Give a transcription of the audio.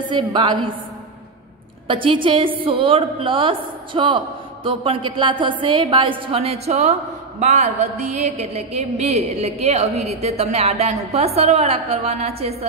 22. પછી છે 16 પ્લસ 6, તો પણ કેટલા થશે? 22. 6 ને 6 12, વધી 1 એટલે કે 2. એટલે કે આવી રીતે તમને આડા ઊભા સરવાળા કરવાના છે.